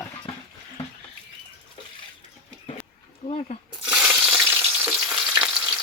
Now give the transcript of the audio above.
Kumaha?